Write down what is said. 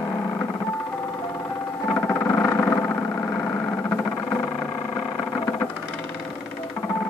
(no speech)